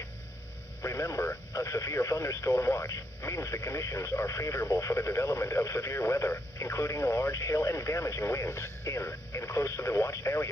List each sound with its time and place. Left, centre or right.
0.8 s speech: left